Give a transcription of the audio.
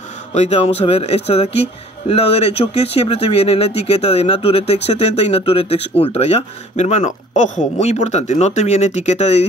Ahorita vamos a ver esta de aquí, lado derecho, que siempre te viene la etiqueta de Naturetex 70 y Naturetex Ultra, ¿ya? Mi hermano, ojo, muy importante, no te viene etiqueta de